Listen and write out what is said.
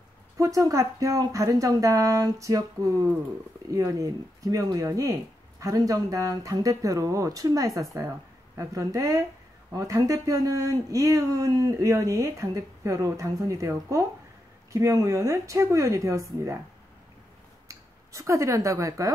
포천 가평 바른정당 지역구 의원인 김영우 의원이 바른정당 당대표로 출마했었어요. 그런데 당대표는 이혜훈 의원이 당대표로 당선이 되었고 김영우 의원은 최고위원이 되었습니다. 축하드린다고 할까요?